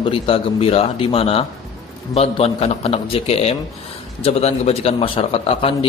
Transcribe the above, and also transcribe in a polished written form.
Berita gembira di mana bantuan kanak-kanak JKM, Jabatan Kebajikan Masyarakat, akan